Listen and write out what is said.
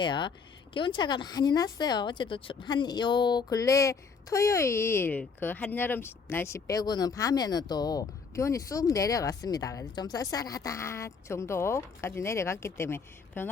기온차가 많이 났어요. 어제도 한 요 근래 토요일 그 한여름 날씨 빼고는 밤에는 또 기온이 쑥 내려갔습니다. 그래서 좀 쌀쌀하다 정도까지 내려갔기 때문에.